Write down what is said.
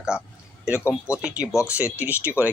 এরকম প্রতিটি বক্সে 30টি করে।